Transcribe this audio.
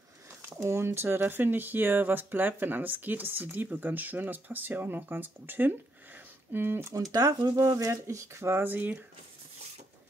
Und da finde ich hier, was bleibt, wenn alles geht, ist die Liebe ganz schön. Das passt hier auch noch ganz gut hin. Und darüber werde ich quasi